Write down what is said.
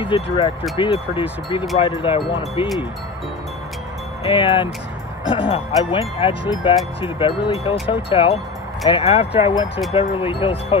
The director, be the producer, be the writer that I want to be. And I went actually back to the Beverly Hills Hotel. And after I went to the Beverly Hills